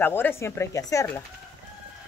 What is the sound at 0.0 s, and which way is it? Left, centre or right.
Speech, centre.